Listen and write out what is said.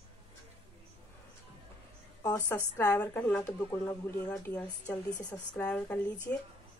और सब्सक्राइबर करना तो बिल्कुल ना भूलिएगा डियर्स, जल्दी से सब्सक्राइब कर लीजिए।